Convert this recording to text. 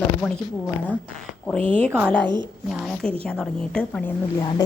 പണിക്ക് പോവുകയാണ്. കുറേ കാലമായി ഞാനൊക്കെ ഇരിക്കാൻ തുടങ്ങിയിട്ട് പണിയൊന്നും ഇല്ലാണ്ട്.